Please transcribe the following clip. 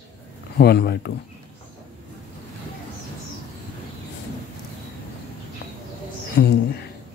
1/2।